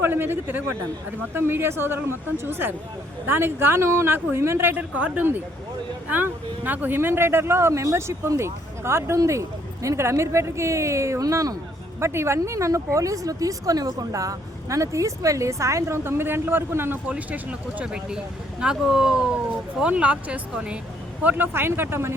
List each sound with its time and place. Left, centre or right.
0.0 s speech: right
4.8 s speech: centre; by 11.5 s right
11.9 s speech: right
17.1 s speech: right